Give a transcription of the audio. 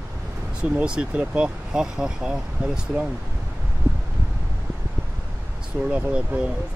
Så nå sitter jeg på Ha-ha-ha restaurant. Står det iallfall der på.